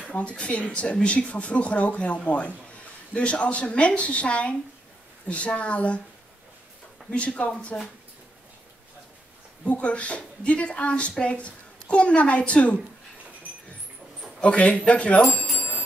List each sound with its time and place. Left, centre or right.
0.0 s speech: left
7.1 s speech: left
9.7 s speech: left
14.4 s speech: left